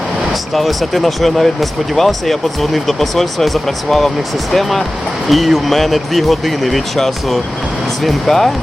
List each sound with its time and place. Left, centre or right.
0.5 s speech: centre